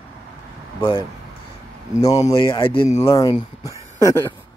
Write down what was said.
But normally I didn't learn.